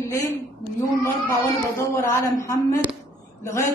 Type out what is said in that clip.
الليل من يوم الأربعاء وأنا بدور على محمد لغاية.